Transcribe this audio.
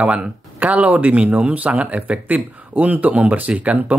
Kawan. Kalau diminum sangat efektif untuk membersihkan.